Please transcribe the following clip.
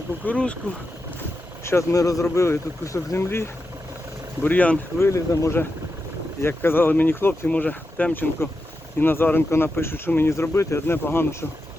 Кукурузку. Зараз ми розробили тут кусок землі. Бур'ян вилізе, може, як казали мені хлопці, може, Темченко і Назаренко напишуть, що мені зробити. Одне погано, що